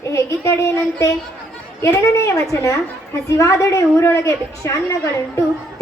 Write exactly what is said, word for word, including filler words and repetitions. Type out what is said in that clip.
ಹೇಗಿದ್ದಡೇನಂತೆ. ಎರಡನೆಯ ವಚನ, ಹಸಿವಾದಡೆ ಊರೊಳಗೆ ಭಿಕ್ಷಾನ್ನಗಳುಂಟು.